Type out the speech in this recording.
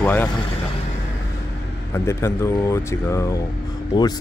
좋아요, 상태가. 반대편도 지금 올.